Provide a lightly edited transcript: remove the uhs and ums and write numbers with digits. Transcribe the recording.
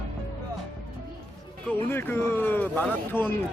오늘 그 마라톤.